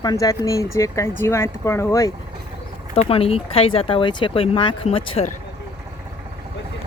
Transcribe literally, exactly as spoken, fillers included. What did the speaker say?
પણ જાતની જે કાંઈ જીવાત પણ હોય તો પણ એ ખાઈ જતા હોય છે, કોઈ માખ મચ્છર.